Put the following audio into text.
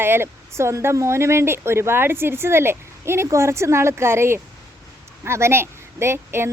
ആയാലും സ്വന്തം മോന് വേണ്ടി ഒരുപാട് ചിരിച്ചതല്ലേ, ഇനി കുറച്ച് നാൾ കരയും. അവനെ ദേ.